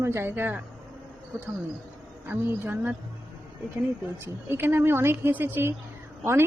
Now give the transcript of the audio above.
জায়গা কোথাও নেই। আমি জান্নাত এখানেই পেয়েছি। এখানে আমি অনেক হেসেছি, অনেক।